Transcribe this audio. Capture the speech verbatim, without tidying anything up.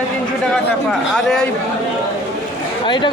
তিনশো টাকা টাকা। আর এই আর এটা।